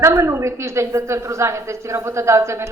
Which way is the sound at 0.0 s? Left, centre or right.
Right.